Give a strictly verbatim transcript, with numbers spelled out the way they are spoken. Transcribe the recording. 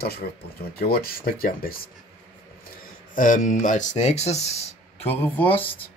Mit Joghurt schmeckt ja am besten. Ähm, als nächstes Currywurst.